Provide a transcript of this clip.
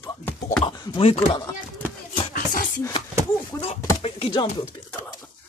O, moje kolana. Assassin! O kurwa, jakie jumpy odpierdalam.